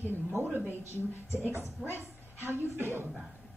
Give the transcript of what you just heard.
Can motivate you to express how you feel about it.